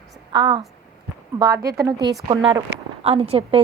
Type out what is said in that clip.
ఆ బాధ్యతను తీసుకున్నారు అని చెప్పేసి.